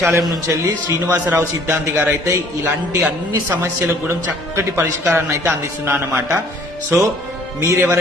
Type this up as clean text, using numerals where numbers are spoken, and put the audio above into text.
నుంచి వెళ్ళి శ్రీనివాసరావు సిద్ధాంతి గారు అయితే ఇలాంటి అన్ని సమస్యలకు కూడా చక్కటి పరిష్కారాన్ని అయితే అందిస్తున్నారు అనమాట. సో మీరెవరైనా